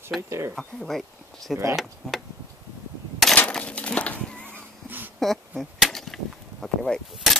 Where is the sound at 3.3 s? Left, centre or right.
Centre.